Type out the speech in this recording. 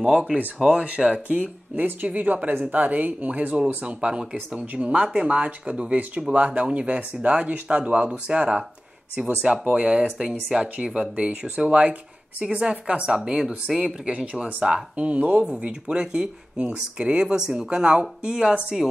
Mocles Rocha aqui. Neste vídeo apresentarei uma resolução para uma questão de matemática do vestibular da Universidade Estadual do Ceará. Se você apoia esta iniciativa, deixe o seu like. Se quiser ficar sabendo sempre que a gente lançar um novo vídeo por aqui, inscreva-se no canal e acione